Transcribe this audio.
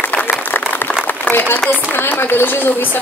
All right, at this time, our villagers will be